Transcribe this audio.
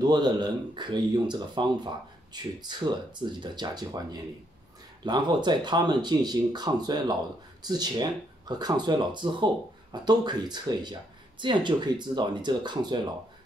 多的人可以用这个方法去测自己的甲基化年龄，然后在他们进行抗衰老之前和抗衰老之后啊，都可以测一下，这样就可以知道你这个抗衰老。